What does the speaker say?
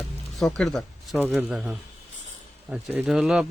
চকের দাগ। চকের দাগ, হ্যাঁ। আচ্ছা, এটা হলো।